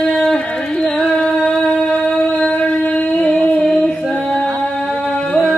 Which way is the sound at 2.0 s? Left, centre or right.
Centre.